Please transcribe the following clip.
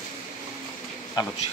Άλλο.